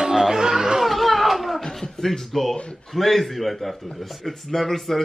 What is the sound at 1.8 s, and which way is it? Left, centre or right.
Speech, centre.